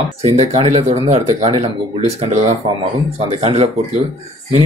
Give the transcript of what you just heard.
So இந்த கேண்டிலை தொடர்ந்து அடுத்த கேண்டில் நமக்கு புல்லிஷ் கேண்டில் தான் ஃபார்ம் ஆகும். ஸோ அந்த கேண்டிலை பொறுத்தளவு.